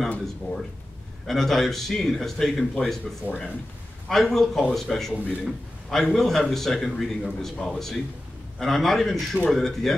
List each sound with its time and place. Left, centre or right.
1.2 s a man's voice: centre
3.3 s speech: centre
4.1 s a man's voice: centre